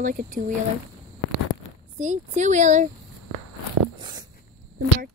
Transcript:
Like a two-wheeler. See? Two-wheeler. The mark.